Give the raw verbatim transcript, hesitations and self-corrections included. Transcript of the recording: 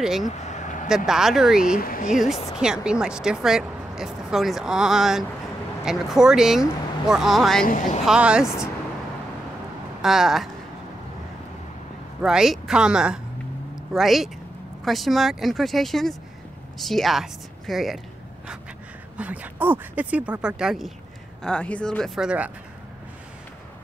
The battery use can't be much different if the phone is on and recording or on and paused. Uh, right, comma, right, question mark, end quotations, she asked, period. Oh my God. Oh, let's see Bark Bark Doggy. Uh, he's a little bit further up.